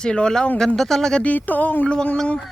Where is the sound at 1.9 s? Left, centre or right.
Centre.